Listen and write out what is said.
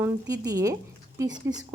খুন্তি দিয়ে piece piece.